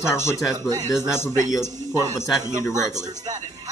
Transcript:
Target for attacks, but does not prevent your opponent from attacking you directly.